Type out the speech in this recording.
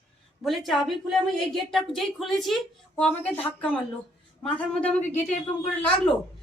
বলে চাবি খুলে আমি এই গেটটা যেই খুলেছি, ও আমাকে ধাক্কা মারলো, মাথার মধ্যে আমাকে গেটে এরকম করে লাগলো।